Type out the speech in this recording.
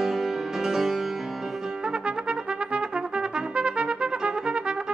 (no speech)